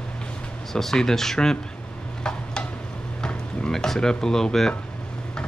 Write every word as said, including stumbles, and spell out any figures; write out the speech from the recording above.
So see this shrimp? Mix it up a little bit.